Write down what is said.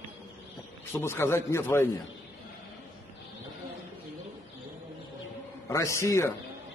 Чтобы сказать «нет войне». Россия.